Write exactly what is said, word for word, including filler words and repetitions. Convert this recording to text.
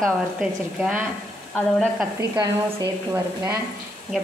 வறுத்து வச்சுருக்கேன். அதோட கத்திரிக்காயும் சேர்த்து வறுக்கிறேன். இங்கே.